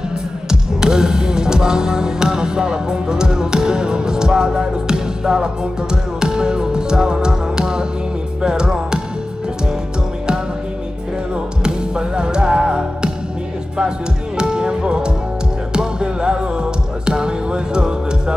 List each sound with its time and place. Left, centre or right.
0.5 s music: centre
11.6 s music: right